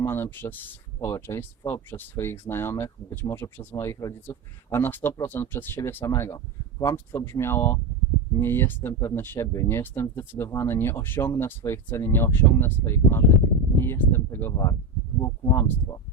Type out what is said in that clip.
Przez społeczeństwo, przez swoich znajomych, być może przez moich rodziców, a na 100% przez siebie samego. Kłamstwo brzmiało: nie jestem pewny siebie, nie jestem zdecydowany, nie osiągnę swoich celi, nie osiągnę swoich marzeń, nie jestem tego wart. To było kłamstwo.